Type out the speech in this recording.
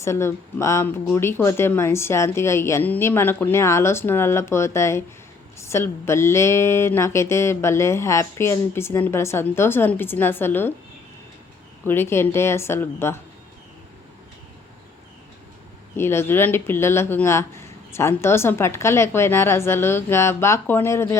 అసలు ఆ గుడికి పోతే మనశ్శాంతిగా ఇవన్నీ మనకున్న ఆలోచనలల్లో పోతాయి. అసలు భలే నాకైతే భలే హ్యాపీ అనిపించింది అండి, భలే సంతోషం అనిపించింది అసలు గుడికి అంటే అసలు. బా ఇలా చూడండి పిల్లలకు ఇంకా సంతోషం పట్టుకోలేకపోయినారు అసలు. ఇంకా బాగా కోనేరు ఉంది.